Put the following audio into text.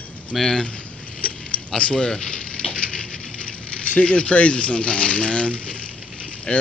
Man, I swear. Shit gets crazy sometimes, man.